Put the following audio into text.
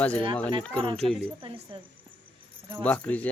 बाजरी मग नीट करून ठेवली. होतं नुसतं. भाकरीची.